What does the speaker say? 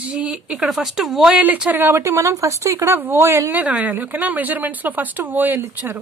ఇక్కడ ఫస్ట్ ఓఎల్ ఇచ్చారు కాబట్టి మనం ఫస్ట్ ఇక్కడ ఓఎల్ ని రాయాలి. ఓకేనా? మెజర్మెంట్స్ లో ఫస్ట్ ఓఎల్ ఇచ్చారు.